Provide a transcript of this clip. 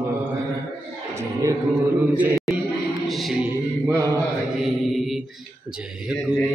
जय गुरु जय श्री माई, जय गुरु।